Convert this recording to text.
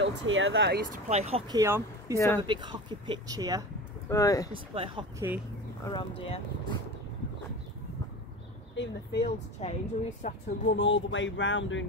Here that I used to play hockey on. Used to have a big hockey pitch here. Right. Used to play hockey around here. Even the fields changed. We used to have to run all the way round and